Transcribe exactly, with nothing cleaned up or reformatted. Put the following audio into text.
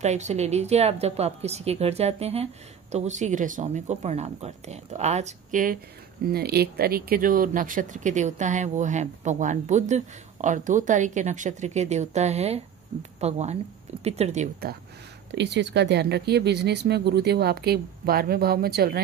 Type से ले लीजिए। आप जब आप किसी के घर जाते हैं तो उसी गृह स्वामी को प्रणाम करते हैं। तो आज के एक तारीख के जो नक्षत्र के देवता हैं वो हैं भगवान बुध, और दो तारीख के नक्षत्र के देवता है भगवान पितृ देवता। तो इस चीज़ का ध्यान रखिए। बिजनेस में गुरुदेव आपके बारहवें भाव में चल रहे हैं।